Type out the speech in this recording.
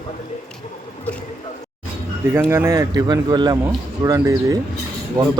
దిగంగానే టిఫిన్కి వెళ్ళాము. చూడండి, ఇది.